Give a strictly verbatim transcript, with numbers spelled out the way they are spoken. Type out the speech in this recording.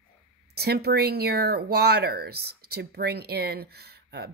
Tempering your waters to bring in uh,